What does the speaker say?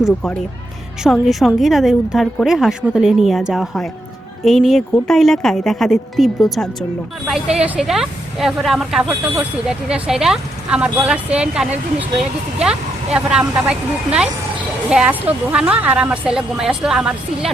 শুরু করে। সঙ্গে সঙ্গে তাদের উদ্ধার করে হাসপাতালে নিয়ে যাওয়া হয়। এই নিয়ে গোটা এলাকায় দেখা দেয় তীব্র চাঞ্চল্য। আমার বাড়িতে সেটা এরপরে আমার কাপড় টাপড় সিরা টিরা সাইরা আমার গলার চেন কানের জিনিস লইয়া গেছি গিয়া। এরপরে আমরা বাইক লুক নাই, হে আসলো দোহানো আর আমার ছেলে ঘুমাই আসলো, আমার চিল্লা।